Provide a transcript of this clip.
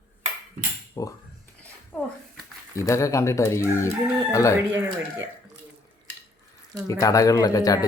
ഓ. ഓ. ഇതൊക്കെ കണ്ടിട്ടായിരിക്കും ഈ ഇതിനി അല്ലേ? പേടിയങ്ങ് മേടിക്കാം. ഈ കടകളിലൊക്കെ ചട്ടി.